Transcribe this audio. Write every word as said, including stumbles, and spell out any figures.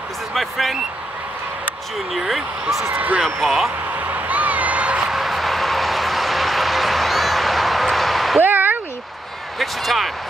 This is my friend Junior. This is Grandpa. Where are we? Picture time.